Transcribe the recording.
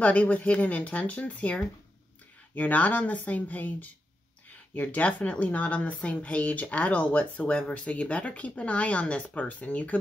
Somebody with hidden intentions here. You're not on the same page. You're definitely not on the same page at all whatsoever. So you better keep an eye on this person. You could